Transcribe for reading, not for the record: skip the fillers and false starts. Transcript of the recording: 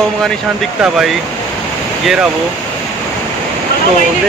ओम का निशान दिखता है भाई, ये रहा वो। तो।